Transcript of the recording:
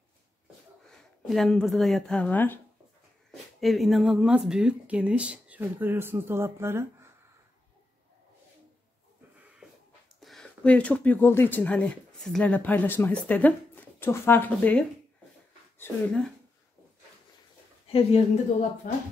Milan'ın burada da yatağı var. Ev inanılmaz büyük, geniş. Şöyle görüyorsunuz dolapları. Bu ev çok büyük olduğu için hani sizlerle paylaşmak istedim. Çok farklı bir ev. Şöyle her yerinde dolap var.